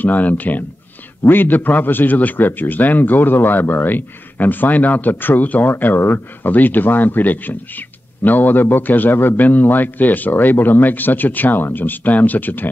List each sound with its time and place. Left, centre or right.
0.0 s a man's voice: left